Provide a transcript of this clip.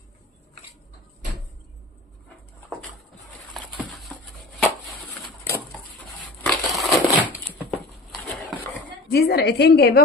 دي زرعتين جايباهم.